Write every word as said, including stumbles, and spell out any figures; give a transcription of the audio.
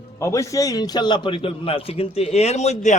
অবশ্যই ইনশাল্লাহ পরিকল্পনা আছে, কিন্তু এর মধ্যে।